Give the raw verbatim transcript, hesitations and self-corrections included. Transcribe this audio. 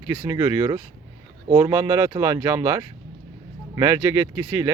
Etkisini görüyoruz. Ormanlara atılan camlar mercek etkisiyle.